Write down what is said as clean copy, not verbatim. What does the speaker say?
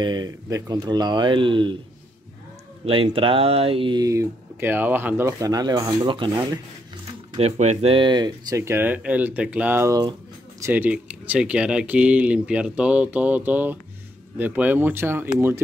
Descontrolaba la entrada y quedaba bajando los canales, bajando los canales. Después de chequear el teclado, chequear aquí, limpiar todo, todo, todo. Después de muchas y múltiples.